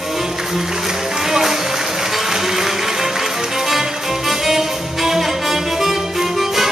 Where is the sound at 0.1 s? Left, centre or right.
Centre.